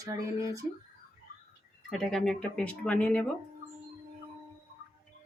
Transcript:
ছাড়িয়ে নিয়েছি। এটাকে আমি একটা পেস্ট বানিয়ে নেব।